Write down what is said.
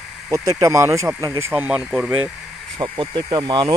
প্রত্যেকটা মানুষ আপনাকে সম্মান করবে, প্রত্যেকটা মানুষ।